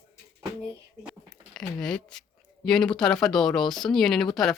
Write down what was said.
Evet. Yönü bu tarafa doğru olsun. Yönünü bu tarafa.